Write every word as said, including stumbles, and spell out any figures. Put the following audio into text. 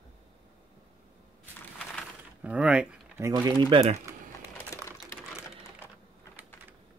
All right, ain't gonna get any better.